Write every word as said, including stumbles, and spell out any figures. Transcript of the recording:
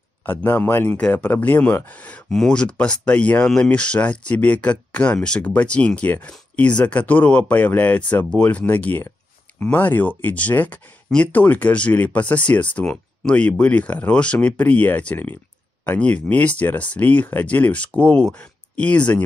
Одна маленькая проблема может постоянно мешать тебе, как камешек в ботинке, из-за которого появляется боль в ноге. Марио и Джек не только жили по соседству, но и были хорошими приятелями. Они вместе росли, ходили в школу и занимались.